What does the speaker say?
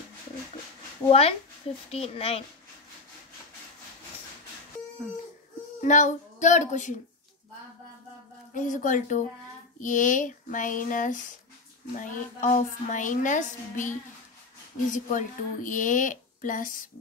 159. Now third question is equal to A minus of minus B is equal to A plus.